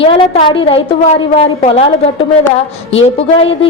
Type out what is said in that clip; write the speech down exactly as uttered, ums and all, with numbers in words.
ఉయ్యాల తాడి రైతు వారి వారి పొలాల గట్టు మీద ఏపుగా ఎదిగి.